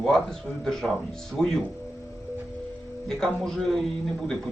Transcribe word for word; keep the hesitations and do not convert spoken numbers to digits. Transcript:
Свою державність, свою, яка може і не буде.